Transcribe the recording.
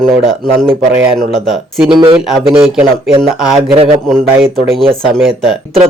നന്ദി പറയാനുള്ളത്. സിനിമയിൽ അഭിനയിക്കണം എന്ന ആഗ്രഹം ഉണ്ടായി തുടങ്ങിയ സമയത്ത് ഇത്ര